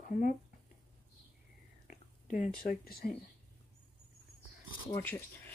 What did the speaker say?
Come up. Then it's like the same. Watch it.